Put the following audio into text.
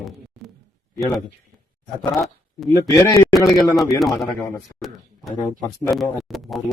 ಹೇಳೋದು. ಆ ತರ ಇನ್ನು ಬೇರೆ ಏರಿಯಾಗಳಿಗೆಲ್ಲ ನಾವ್ ಏನು ಮಾತಾಡಕ್ಕಾಗಲ್ಲ ಸರ್. ಅವ್ರವ್ರ ಪರ್ಸನಲ್ ಅವ್ರ.